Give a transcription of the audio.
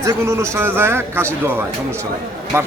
যে কোনো অনুষ্ঠানে যায় খাসি দেওয়া হয়, সমস্যা নেই।